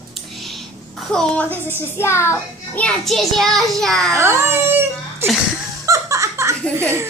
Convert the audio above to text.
Com uma pessoa especial, minha tia Georgia! Oi!